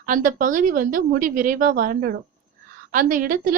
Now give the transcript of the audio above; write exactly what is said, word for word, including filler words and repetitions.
அந்த பகுதி வந்து முடி விரைவாக வறண்டுடும். அந்த இடத்துல.